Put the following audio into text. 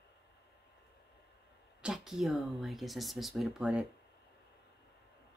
Jackie O, I guess that's the best way to put it.